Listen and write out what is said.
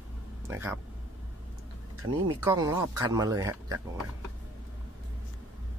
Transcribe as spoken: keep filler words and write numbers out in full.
นะครับ คันนี้มีกล้องรอบคันมาเลยฮะจากโรงงาน